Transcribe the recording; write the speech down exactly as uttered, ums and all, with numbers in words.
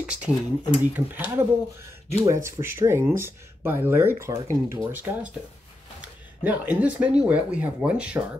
sixteen in the Compatible Duets for Strings by Larry Clark and Doris Gostin. Now, in this minuet, we have one sharp.